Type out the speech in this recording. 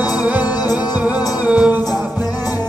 I